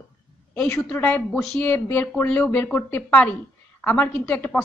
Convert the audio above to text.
এই সূত্রটায় বসিয়ে বের করলেও বের করতে পারি। আমার কিন্তু একটা।